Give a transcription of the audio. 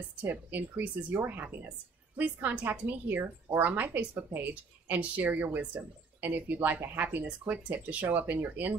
Tip increases your happiness, please contact me here or on my Facebook page and share your wisdom. And if you'd like a happiness quick tip to show up in your inbox,